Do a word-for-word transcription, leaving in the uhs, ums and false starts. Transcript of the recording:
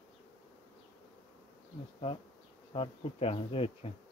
Asta s-ar putea, zece.